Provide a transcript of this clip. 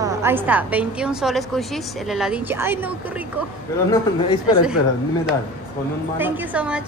Ahí está, 21 soles, kushis, el heladinchi. Ay, no, qué rico. Pero no, no, espera, espera, me da. Con un mano. Thank you so much.